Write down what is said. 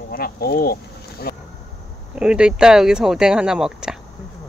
하나. 오. 우리도 이따 여기서 오뎅 하나 먹자.